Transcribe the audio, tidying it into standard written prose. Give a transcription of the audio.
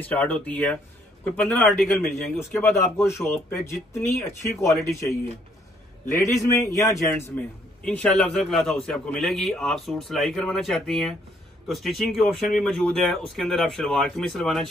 Start होती है, कोई 15 आर्टिकल मिल जाएंगे। उसके बाद आपको शॉप पे जितनी अच्छी क्वालिटी चाहिए लेडीज में या जेंट्स में, इंशाल्लाह अफजल क्लाथ हाउस से आपको मिलेगी। आप सूट सिलाई करवाना चाहती हैं तो स्टिचिंग की ऑप्शन भी मौजूद है, उसके अंदर आप शलवार कमीज सिलवाना।